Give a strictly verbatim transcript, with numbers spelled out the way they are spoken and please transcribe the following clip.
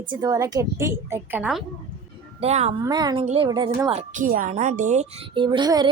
ഇതുപോലെ കെട്ടി വെക്കണം. ദേ അമ്മയാണെങ്കിൽ ഇവിടെ ഇരുന്ന് വർക്ക് ചെയ്യാണ്. ദേ ഇവിടെ വരെ.